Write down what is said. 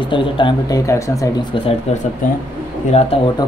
इस तरह से time to take action settings को सेट कर सकते हैं। फिर आता है ऑटो।